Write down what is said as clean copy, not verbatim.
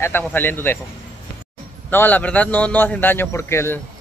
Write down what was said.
Ya estamos saliendo de eso. No, la verdad no hacen daño porque